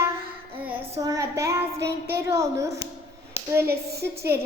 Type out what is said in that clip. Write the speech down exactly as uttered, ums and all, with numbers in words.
E, sonra beyaz renkleri olur. Böyle süt verir.